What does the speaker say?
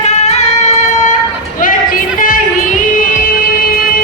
क्वचितही.